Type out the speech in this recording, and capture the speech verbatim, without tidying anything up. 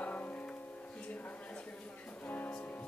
You can harmonize for me.